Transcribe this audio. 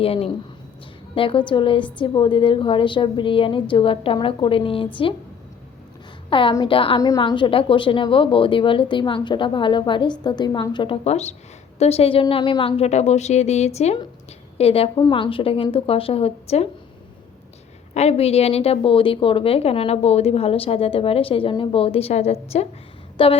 বিরিয়ানি। দেখো চলে এসেছি বৌদিদের ঘরে, সব বিরিয়ানির জোগাড়টা আমরা করে নিয়েছি। আর আমি মাংসটা কষে নেব। বৌদি বলে তুই মাংসটা ভালো পারিস, তো তুই মাংসটা কষ। তো সেই জন্য আমি মাংসটা বসিয়ে দিয়েছি। এই দেখো মাংসটা কিন্তু কষা হচ্ছে। আর বিরিয়ানিটা বৌদি করবে, কেননা বৌদি ভালো সাজাতে পারে, সেই জন্য বৌদি সাজাচ্ছে। তো আমাদের।